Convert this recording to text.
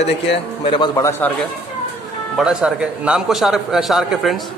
देखिए मेरे पास बड़ा शार्क है, बड़ा शार्क है, नाम को शार्क है फ्रेंड्स।